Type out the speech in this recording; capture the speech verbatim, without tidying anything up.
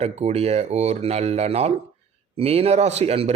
கூடிய ஓர் நல்ல நாள். மீனராசி அன்பர்.